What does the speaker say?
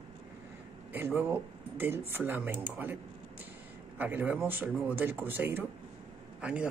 El nuevo del Flamengo, ¿vale? Aquí lo vemos, el nuevo del Cruzeiro. Han ido.